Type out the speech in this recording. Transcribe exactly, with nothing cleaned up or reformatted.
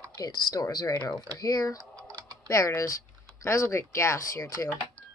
Okay, the store is right over here. There it is. Might as well get gas here, too.